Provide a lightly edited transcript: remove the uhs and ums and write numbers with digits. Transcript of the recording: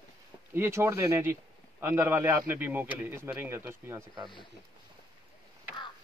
ये छोड़ देने हैं जी अंदर वाले आपने बीमों के लिए। इसमें रिंग है तो इसको यहाँ से काट देते हैं।